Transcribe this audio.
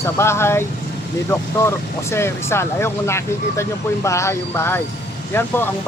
Sa bahay ni Dr. Jose Rizal. Ayun, kung nakikita nyo po yung bahay. Yan po ang